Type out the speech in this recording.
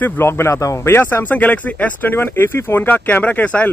Vlog बनाता हूँ। भैया Samsung Galaxy S21 FE phone का कैमरा कैसा है?